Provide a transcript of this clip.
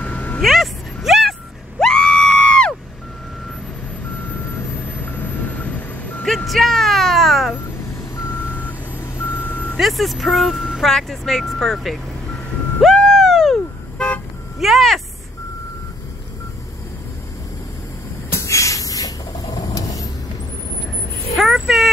Yes! Yes! Woo! Good job! This is proof practice makes perfect. Woo! Yes! Perfect!